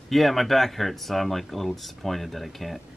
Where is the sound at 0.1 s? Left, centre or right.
Centre.